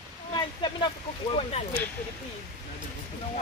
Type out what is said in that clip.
Man said me not cook the coconut milk for the peas.